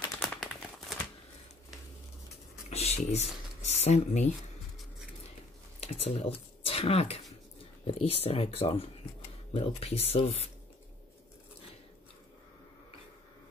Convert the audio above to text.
She's sent me, it's a little tag with Easter eggs on, little piece of